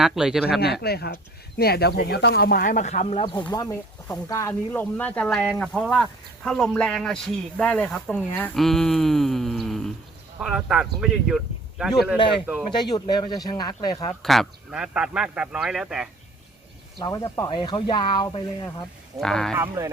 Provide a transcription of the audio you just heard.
งักเลยใช่ไหมครับเนี่ย ชะงักเลยครับ เนี่ยเดี๋ยวผมก็ต้องเอาไม้มาค้ำแล้ว ผมว่าสงกรานต์นี้ลมน่าจะแรงอ่ะเพราะว่าถ้าลมแรงอ่ะฉีกได้เลยครับ ตรงเนี้ย อืม พอเราตัดมันก็จะหยุดการ หยุดเลย เจริญเติบโต มันจะหยุดเลยมันจะชะงักเลยครับ ครับ นะตัดมากตัดน้อยแล้วแต่ เราก็จะปล่อยเขายาวไปเลยครับ โอ้ต้องค้ำเลย